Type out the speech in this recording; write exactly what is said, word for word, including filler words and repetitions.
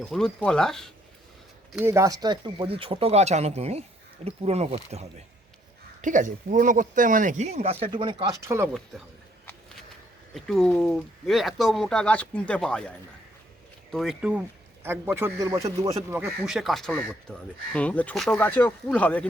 হলুদ পলাশ, এই গাছটা একটু যদি ছোটো গাছ আনো তুমি, একটু পুরনো করতে হবে, ঠিক আছে? পুরনো করতে মানে কি, গাছটা একটুখানি কাষ্ঠল করতে হবে একটু। এ এত মোটা গাছ কিনতে পাওয়া যায় না, তো একটু এক বছর দেড় বছর দু বছর তোমাকে পুষে কাষ্ঠল করতে হবে। ছোটো গাছেও ফুল হবে।